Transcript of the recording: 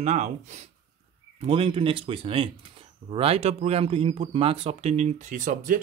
Now moving to next question है। Write a program to input marks obtained in three subject.